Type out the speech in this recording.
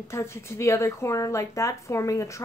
Touch it to the other corner like that, forming a